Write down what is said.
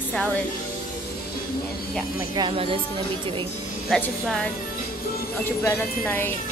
Salad. And yeah, my grandmother's gonna be doing leche flan, Noche Buena tonight.